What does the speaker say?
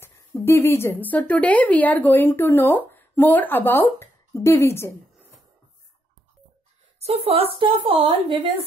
division. So today we are going to know more about division. So first of all, we will